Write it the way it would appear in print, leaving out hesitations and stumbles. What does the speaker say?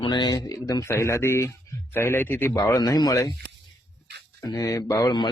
મને એકદમ સહેલાઈથી બાવળ નહીં મળે અને બાવળ મળે.